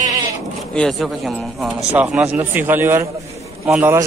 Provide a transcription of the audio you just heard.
Egasi yo'q ekan buni. Mana shoxini shunda psixoli berib mandala.